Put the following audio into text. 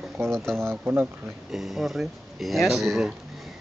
Kolota makuna kure. Ore. Yes. Takuro.